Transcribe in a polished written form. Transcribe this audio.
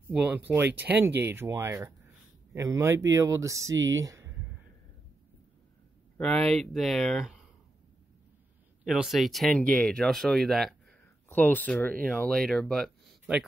will employ 10 gauge wire. And we might be able to see right there, it'll say 10 gauge. I'll show you that closer, you know, later. But like